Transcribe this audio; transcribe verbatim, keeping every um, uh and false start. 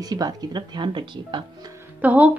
इसी बात की तरफ ध्यान रखिएगा। तो होप।